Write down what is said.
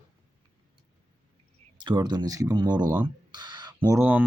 Gördüğünüz gibi mor olan. Mor olan.